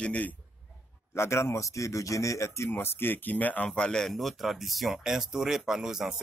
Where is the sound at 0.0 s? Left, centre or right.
Left.